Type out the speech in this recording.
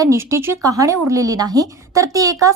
निष्ठेची कहाणी उरलेली नाही, तर ती एका